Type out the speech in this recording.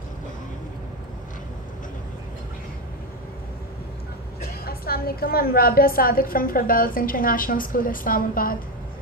Assalamu alaikum, I'm Rabia Sadiq from Froebel's International School, Islamabad.